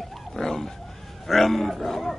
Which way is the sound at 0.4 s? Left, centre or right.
Centre.